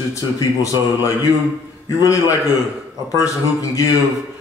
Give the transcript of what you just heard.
To people. So like you really like a person who can give.